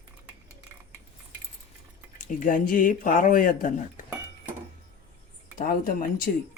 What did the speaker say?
ఈ గంజి పారబోయద్దు అన్నట్టు, తాగితే మంచిది.